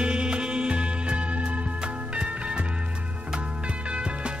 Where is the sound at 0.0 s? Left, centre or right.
Right.